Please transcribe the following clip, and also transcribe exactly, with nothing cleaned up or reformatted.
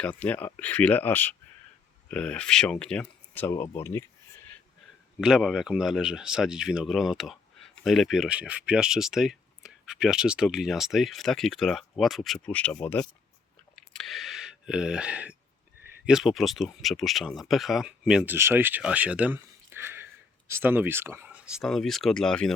Delikatnie, chwilę, aż wsiąknie cały obornik. Gleba, w jaką należy sadzić winogrono, to najlepiej rośnie w piaszczystej, w piaszczysto-gliniastej, w takiej, która łatwo przepuszcza wodę. Jest po prostu przepuszczalna. P H między sześć a siedem. Stanowisko. Stanowisko dla winogron.